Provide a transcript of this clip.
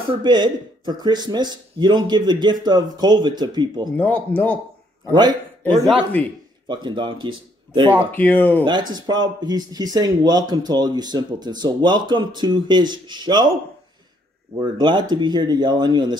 Forbid, for Christmas, you don't give the gift of COVID to people. Nope, nope. Right? Exactly. Fucking donkeys. There Fuck you. That's his problem. He's saying welcome to all you simpletons. So welcome to his show. We're glad to be here to yell on you on this.